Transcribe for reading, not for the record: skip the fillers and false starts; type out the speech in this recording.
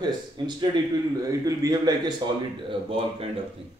Instead, it will behave like a solid ball kind of thing.